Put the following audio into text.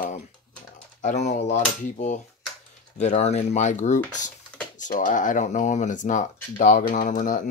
I don't know a lot of people that aren't in my groups, so I don't know them, and it's not dogging on them or nothing.